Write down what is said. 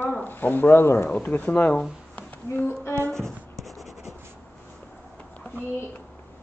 Umbrella 어떻게 쓰나요? U M B.